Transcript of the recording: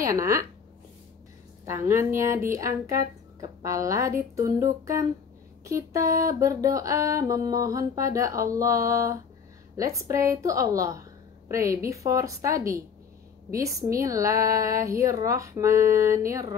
Ya, Nak. Tangannya diangkat, kepala ditundukkan. Kita berdoa memohon pada Allah. Let's pray to Allah. Pray before study. Bismillahirrahmanirrahim.